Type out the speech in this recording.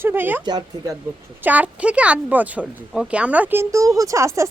ভাইয়া? 4 থেকে 8 বছর। 4 থেকে 8 বছর। ওকে, আমরা কিন্তু হচ্ছে আস্তে।